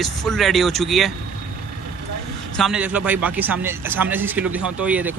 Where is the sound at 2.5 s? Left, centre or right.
Centre.